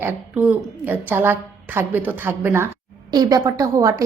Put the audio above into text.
একটু চালাক থাকবে তো থাকবে না, এই ব্যাপারটা হওয়াটাই।